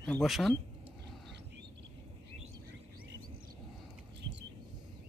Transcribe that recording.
বসান।